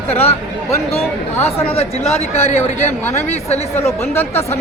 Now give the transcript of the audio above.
ಬಂದು ಹಾಸನದ ಜಿಲ್ಲಾಧಿಕಾರಿಯವರಿಗೆ ಮನವಿ ಸಲ್ಲಿಸಲು ಬಂದಂಥ ಸಮಯ.